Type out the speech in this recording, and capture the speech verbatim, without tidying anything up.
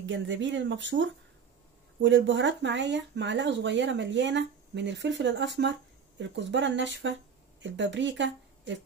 الجنزبيل المبشور. وللبهارات معايا معلقه صغيرة مليانة من الفلفل الأسمر، الكزبره الناشفه، البابريكا.